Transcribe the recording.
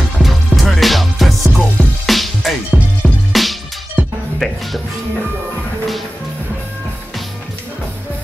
Turn it up, let's go. Hey. Teď to přijde.